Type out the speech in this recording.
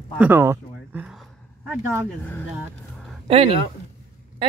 Boxer shorts. That dog is nuts. Yep.